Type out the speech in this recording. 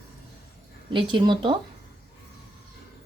লেচির মতো।